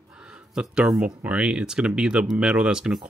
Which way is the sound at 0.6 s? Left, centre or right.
Centre.